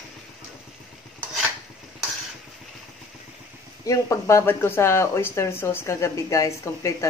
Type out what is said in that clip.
Yung pagbabad ko sa oyster sauce kagabi guys, complete.